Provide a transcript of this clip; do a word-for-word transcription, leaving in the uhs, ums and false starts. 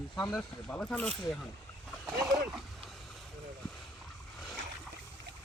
সামনে ভালো সামনে এখন।